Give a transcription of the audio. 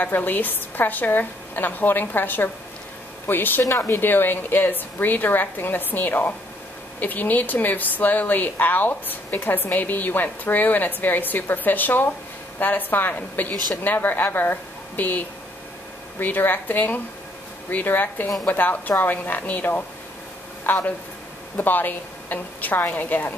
I've released pressure and I'm holding pressure. What you should not be doing is redirecting this needle. If you need to move slowly out because maybe you went through and it's very superficial, that is fine, but you should never ever be redirecting without drawing that needle out of the body and trying again.